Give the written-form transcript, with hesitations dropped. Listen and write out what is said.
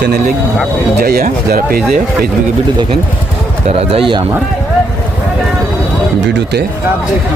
চ্যানেলে যাইয়া, যারা পেজে ফেসবুকে ভিডিও দেখেন তারা যাইয়া আমার ভিডিওতে।